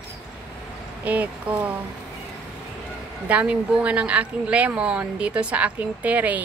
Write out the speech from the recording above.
Eko. Daming bunga ng aking lemon dito sa aking terrace.